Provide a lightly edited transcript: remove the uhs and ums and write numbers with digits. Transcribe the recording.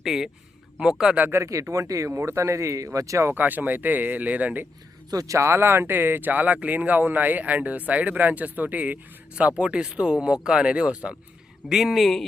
మొక్క దగ్గరికి ఎటువంటి ముడత అనేది వచ్చే అవకాశం అయితే లేదండి. సో చాలా అంటే చాలా క్లీన్గా ఉన్నాయి. And side branches తోటి సపోర్ట్ ఇస్తూ మొక్క అనేది వస్తాం. దీన్ని.